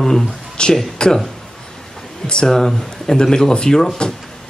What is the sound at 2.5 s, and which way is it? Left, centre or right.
Speech, centre.